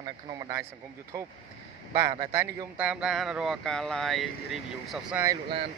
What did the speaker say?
នៅក្នុងបណ្ដាញសង្គម YouTube បាទដែលតែនិយមតាមដានរាល់ការ live review ផ្សព្វផ្សាយលក់ឡាន។